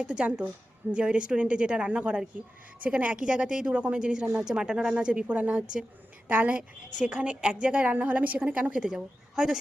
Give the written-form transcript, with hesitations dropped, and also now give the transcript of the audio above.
তো জানতো যে ওই রেস্টুরেন্টে যেটা রান্নাঘর আর কি, সেখানে একই জায়গাতেই দু রকমের জিনিস রান্না হচ্ছে, মাটনও রান্না হচ্ছে, বিফও রান্না হচ্ছে। তাহলে সেখানে এক জায়গায় রান্না হলে আমি সেখানে কেন খেতে যাবো? হয়তো।